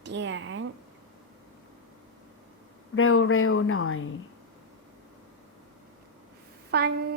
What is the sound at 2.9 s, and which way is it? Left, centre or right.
Speech, left.